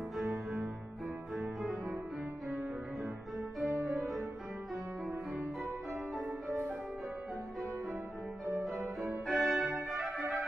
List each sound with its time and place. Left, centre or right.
1.3 s music: centre
3.6 s music: right
9.3 s brass instrument: centre